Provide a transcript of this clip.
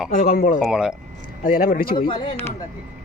അത് കൊമ്പുമുളക്. കൊമ്പമുളക്. അത് എല്ലാം മേടിച്ചു പോയി.